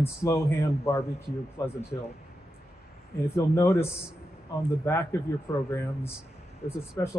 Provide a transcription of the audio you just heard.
Slowhand Barbecue, Pleasant Hill. And if you'll notice on the back of your programs, there's a special